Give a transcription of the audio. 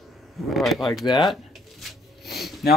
Right like that. Now